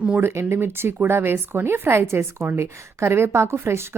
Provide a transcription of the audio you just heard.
3 ఎండుమిర్చి కూడా వేసుకొని ఫ్రై చేసుకోండి. కరివేపాకు ఫ్రెష్గా